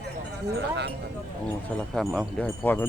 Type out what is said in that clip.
โอ้ สารคาม เอา เดี๋ยวให้พ่อเพิ่น